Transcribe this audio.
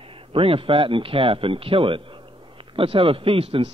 Bring a fattened calf and kill it. Let's have a feast and